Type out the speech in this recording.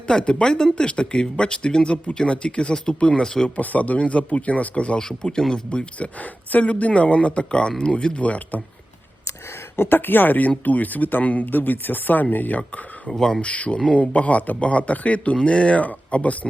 Пам'ятайте, Байден теж такий, бачите, він за Путіна тільки заступив на свою посаду, він за Путіна сказав, що Путін вбивця. Ця людина, вона така, ну, відверта. Ну, так я орієнтуюсь, ви там дивіться самі, як вам що. Ну, багато, багато хейту не обоснованно.